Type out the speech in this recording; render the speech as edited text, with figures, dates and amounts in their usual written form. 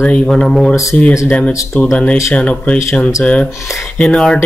Even a more serious damage to the nation operations. In